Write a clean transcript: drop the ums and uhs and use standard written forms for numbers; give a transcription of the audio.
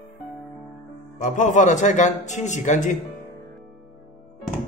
把泡发的菜干清洗干净。